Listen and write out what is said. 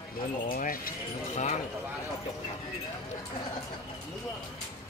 เรือน้อยเรือค้าง